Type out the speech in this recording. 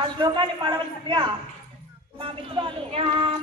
ఆ శ్లోకాన్ని పాడవలసిందిగా మా మిత్రురాలు.